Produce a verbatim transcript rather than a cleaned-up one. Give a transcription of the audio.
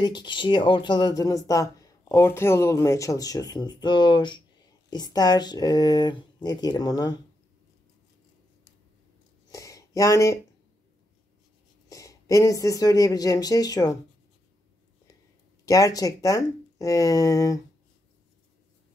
İki kişiyi ortaladığınızda orta yolu bulmaya çalışıyorsunuzdur. İster e, ne diyelim ona? Yani benim size söyleyebileceğim şey şu. Gerçekten e,